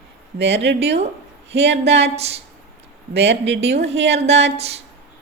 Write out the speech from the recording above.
Where did you hear that? Where did you hear that?